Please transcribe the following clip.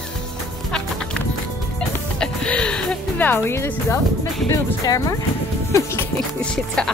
Nou, hier is het dan met de beeldbeschermer. Kijk, die zit.